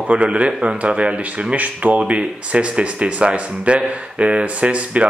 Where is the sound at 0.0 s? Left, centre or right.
Right.